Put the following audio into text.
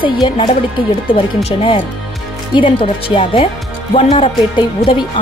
செய்ய நடவடிக்கை எடுத்து வருகின்றனர். இதன் தொடர்ச்சியாக வண்ணாரப்பேட்டை உதவி